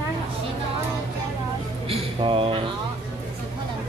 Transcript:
好。